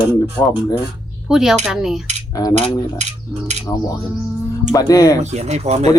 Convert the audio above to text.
ยนพร้อมเลย ผู้เดียวกันนี่ นางนี่แหละ น้องบอกเห็นบัดนี้ มาเขียนให้พร้อมเลย